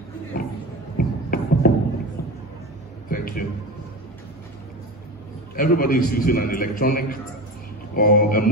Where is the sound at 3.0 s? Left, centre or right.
Left.